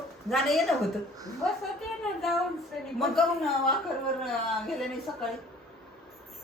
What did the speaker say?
जाणं येणं होतं. बसते ना जाऊन सनी. मग काहून वाखरवर गेले नाही सकाळी?